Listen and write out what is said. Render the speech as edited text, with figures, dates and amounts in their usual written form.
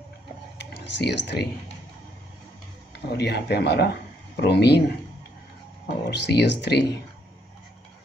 CH3 और यहाँ पे हमारा ब्रोमीन और CH3।